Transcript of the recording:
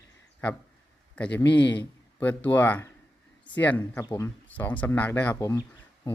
ครับก็จะมีเปิดตัว เซียนครับผมสองสำนักได้ครับผม